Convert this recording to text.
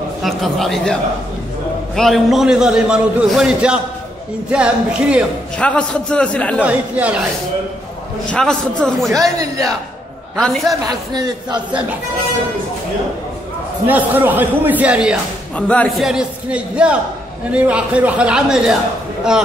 Aqa ɣari da. Ɣari wenneɣni da numéro 2, wanita intaha bekri. Cḥal ɣa txellṣeḍ a Si Lɛellawi? Cḥal ɣa txellṣeḍ? Kayen lla. Sameḥ, sameḥ. Nnas qa ruḥ ɣer kumisariya. Mbarek. Kumisariya sekna da, nnan-ayi ruḥ ɣer lɛamala.